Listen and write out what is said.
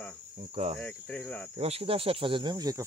Um carro. É, que 3 latas. Eu acho que dá certo fazer do mesmo jeito.